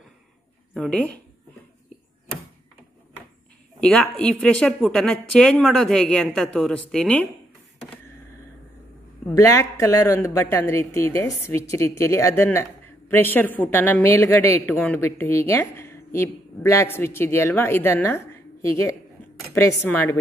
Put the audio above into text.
ನೋಡಿ, ಈಗ ಈ ಪ್ರೆಷರ್ ಫೂಟನ್ನು ಚೇಂಜ್ ಮಾಡೋದು ಹೇಗೆ ಅಂತ ತೋರಿಸ್ತೀನಿ. ಬ್ಲ್ಯಾಕ್ ಕಲರ್ ಒಂದು ಬಟನ್ ರೀತಿ ಇದೆ, ಸ್ವಿಚ್ ರೀತಿಯಲ್ಲಿ. ಅದನ್ನು ಪ್ರೆಷರ್ ಫೂಟನ್ನು ಮೇಲ್ಗಡೆ ಇಟ್ಕೊಂಡು ಬಿಟ್ಟು ಹೀಗೆ ಈ ಬ್ಲ್ಯಾಕ್ ಸ್ವಿಚ್ ಇದೆಯಲ್ವ, ಇದನ್ನು ಹೀಗೆ ಪ್ರೆಸ್ ಮಾಡಿಬಿಟ್ಟು.